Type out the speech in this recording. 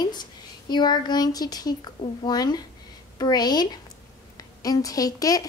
You are going to take one braid and take it.